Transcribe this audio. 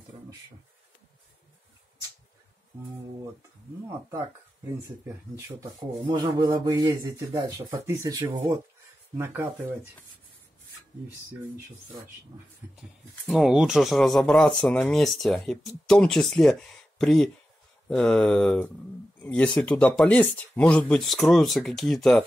Еще. Вот. Ну, а так, в принципе, ничего такого. Можно было бы ездить и дальше, по 1000 в год накатывать. И все, ничего страшного. Ну, лучше же разобраться на месте. И в том числе если туда полезть, может быть, вскроются какие-то.